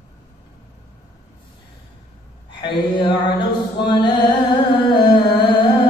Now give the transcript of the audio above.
حي على الصلاة.